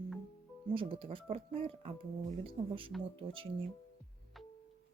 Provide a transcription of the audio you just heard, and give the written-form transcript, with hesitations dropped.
Може бути ваш партнер або людина в вашому оточенні.